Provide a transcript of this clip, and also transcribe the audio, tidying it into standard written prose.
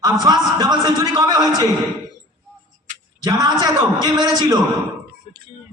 আর first double century কবে হয়েছে জানা আছে তো? কে মেরেছিল?